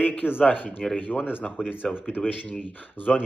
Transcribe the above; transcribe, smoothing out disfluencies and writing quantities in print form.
Деякі західні регіони знаходяться в підвищеній зоні.